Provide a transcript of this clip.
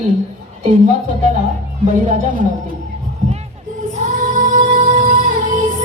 तेव्हा स्वतःला बळीराजा म्हणवतील.